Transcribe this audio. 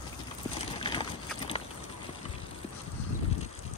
(no speech)